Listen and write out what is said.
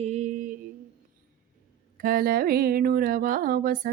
కలవేణురవావస.